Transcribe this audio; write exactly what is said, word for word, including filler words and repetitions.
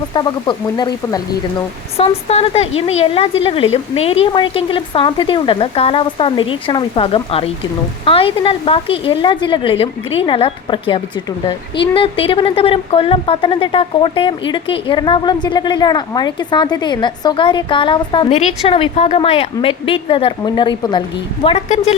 വകുപ്പ് മുന്നറിയിപ്പ് നൽകിയിരുന്നു. സംസ്ഥാനത്ത് ഇന്ന് എല്ലാ ജില്ലകളിലും നേരിയ മഴയ്ക്കെങ്കിലും സാധ്യതയുണ്ടെന്ന് കാലാവസ്ഥാ നിരീക്ഷണ വിഭാഗം അറിയിക്കുന്നു. ആയതിനാൽ ബാക്കി എല്ലാ ജില്ലകളിലും ഗ്രീൻ അലർട്ട് പ്രഖ്യാപിച്ചിട്ടുണ്ട്. ഇന്ന് തിരുവനന്തപുരം, കൊല്ലം, പത്തനംതിട്ട, കോട്ടയം, ഇടുക്കി, എറണാകുളം ജില്ലകളിലാണ് മഴയ്ക്ക് സാധ്യതയെന്ന് സ്വകാര്യ കാലാവസ്ഥാ നിരീക്ഷണ വിഭാഗമായ മെറ്റ്ബീറ്റ് വെതർ മുന്നറിയിപ്പ് നൽകി. വടക്കൻ.